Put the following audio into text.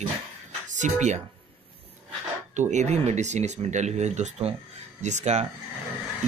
सीपिया, तो ये भी मेडिसिन इसमें डली हुई है दोस्तों, जिसका।